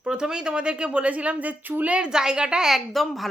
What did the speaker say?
প্রথমেই তোমাদেরকে বলেছিলাম যে চুলের জায়গাটা একদম ভালো।